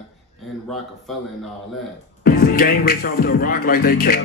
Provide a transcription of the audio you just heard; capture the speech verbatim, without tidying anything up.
And Rockefeller and all that. Gang rich off the rock like they kept.